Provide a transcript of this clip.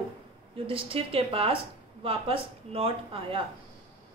युधिष्ठिर के पास वापस लौट आया।